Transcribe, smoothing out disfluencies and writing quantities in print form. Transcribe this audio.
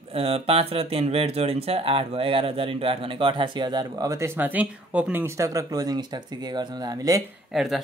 5 र 3 रेट जोडिन्छ, 8 भयो। 11,000 इन्टु 8 भनेको 88,000 भयो। अब त्यसमा चाहिँ ओपनिङ स्टक र क्लोजिङ स्टक चाहिँ के गर्छौँ त हामीले एडजस्ट।